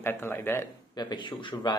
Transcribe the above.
Pattern like that. We have a huge run.